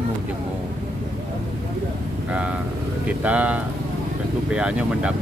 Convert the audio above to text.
Jenguk. Nah, kita tentu PA-nya.